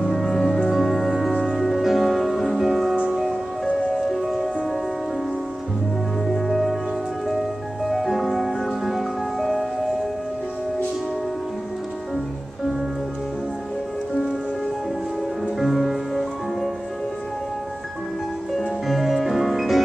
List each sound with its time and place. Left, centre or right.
0.0 s music: centre
6.2 s music: centre
15.6 s music: centre
18.5 s music: centre